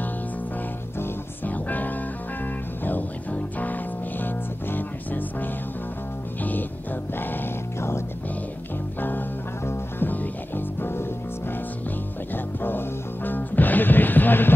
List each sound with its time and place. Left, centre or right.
0.9 s music: left
1.5 s music: left
7.2 s music: left
9.7 s music: left
12.5 s music: left